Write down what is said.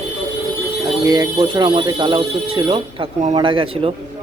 আজকে এক বছর আমাদের কালা ওষুধ ছিল, ঠাকুমা মারা গেছিলো।